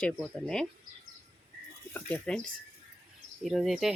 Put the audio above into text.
అయిపోతున్నాయి. Okay friends, ఈరోజైతే.